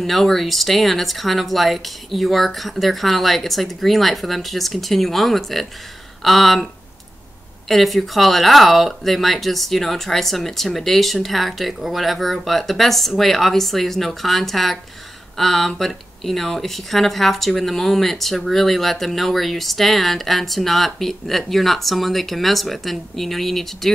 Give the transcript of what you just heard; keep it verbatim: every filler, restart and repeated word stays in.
Know where you stand, it's kind of like you are, they're kind of like, it's like the green light for them to just continue on with it. Um, and if you call it out, they might just, you know, try some intimidation tactic or whatever. But the best way, obviously, is no contact. Um, but, you know, if you kind of have to in the moment to really let them know where you stand and to not be, that you're not someone they can mess with, and, you know, you need to do